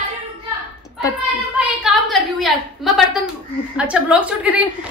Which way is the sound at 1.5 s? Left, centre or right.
Centre.